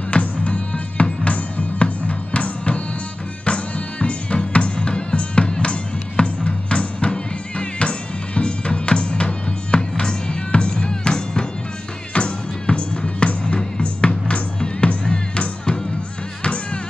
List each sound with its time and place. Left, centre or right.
0.1 s music: left